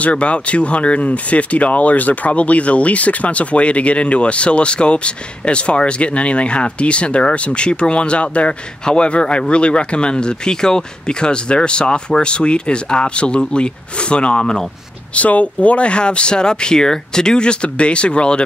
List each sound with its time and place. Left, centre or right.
0.0 s speech: left
14.4 s speech: centre
15.1 s speech: left